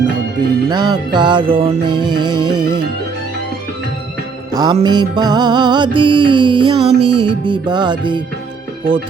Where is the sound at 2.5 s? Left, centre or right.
Centre.